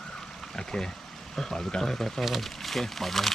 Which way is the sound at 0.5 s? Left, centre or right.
Centre.